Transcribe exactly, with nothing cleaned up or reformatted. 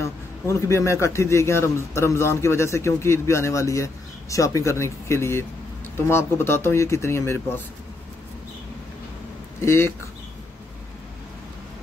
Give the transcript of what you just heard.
उनकी भी मैं इकट्ठी दे गया रम, रमज़ान की वजह से, क्योंकि ईद भी आने वाली है शॉपिंग करने के लिए। तो मैं आपको बताता हूँ ये कितनी है मेरे पास। एक।